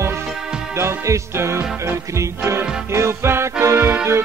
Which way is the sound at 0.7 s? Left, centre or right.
Right.